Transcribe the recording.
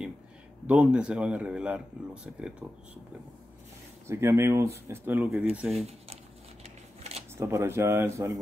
Donde se van a revelar los secretos supremos. Así que, amigos, esto es lo que dice esta parashá, es algo.